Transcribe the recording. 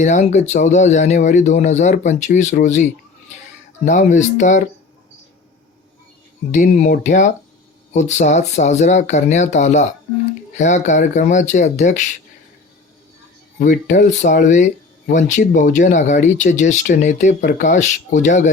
दिनांक 14 जानेवारी 2025 रोजी नामविस्तार दिन मोठ्या उत्साहात साजरा करण्यात आला. ह्या कार्यक्रमाचे अध्यक्ष विठ्ठल साळवे, वंचित बहुजन आघाडीचे ज्येष्ठ नेते प्रकाश उजागरे.